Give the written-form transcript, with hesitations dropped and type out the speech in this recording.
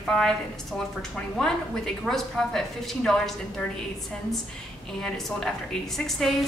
And it sold for $21 with a gross profit of $15.38, and it sold after 86 days.